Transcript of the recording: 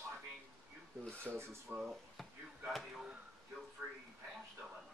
It was Chelsea's fault. You got the old guilt-free pass dilemma.